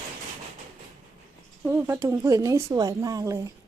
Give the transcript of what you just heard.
โอ้ผ้าถุงผืนนี้สวยมากเลย